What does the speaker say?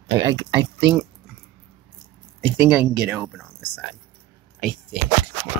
I think I can get it open on this side. I think.